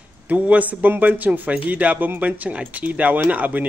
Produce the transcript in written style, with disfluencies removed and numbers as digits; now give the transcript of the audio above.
Duk wasu bambancin fahida, bambancin aƙida wani abu ne.